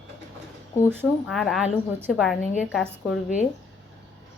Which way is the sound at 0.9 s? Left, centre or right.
Centre.